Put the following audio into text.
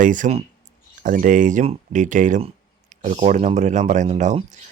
പ്രൈസും അതിന്റെ ഏജും ഡീറ്റെയിലും ഒരു കോഡ് നമ്പറും എല്ലാം പറയുന്നുണ്ടാവും.